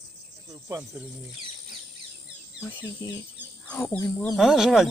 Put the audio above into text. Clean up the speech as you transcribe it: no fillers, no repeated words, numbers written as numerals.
Какой панцирь у нее. Офигеть. Ой, мама. Она жрать.